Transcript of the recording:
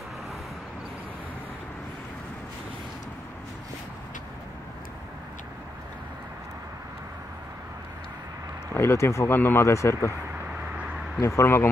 Ahí lo estoy enfocando más de cerca, de forma como